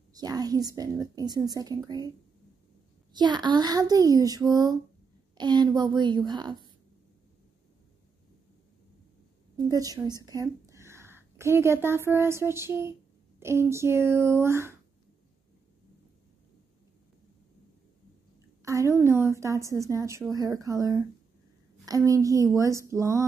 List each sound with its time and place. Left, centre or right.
0.1 s a woman's voice: centre
3.1 s a woman's voice: centre
9.6 s a woman's voice: centre
18.6 s a woman's voice: centre